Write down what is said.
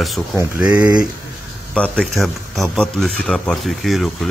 Complet تعطيك تهبط le filtre à particules وكل.